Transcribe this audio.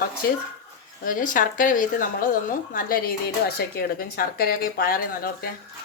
കുറച്ച് കഴിഞ്ഞ് ശർക്കര വീത്തി നമ്മൾ ഇതൊന്ന് നല്ല രീതിയിൽ വശക്കി എടുക്കും. ശർക്കരയൊക്കെ ഈ പയറി നല്ല വൃത്തി.